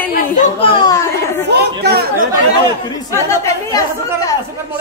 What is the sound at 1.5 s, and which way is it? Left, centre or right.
Chatter, right.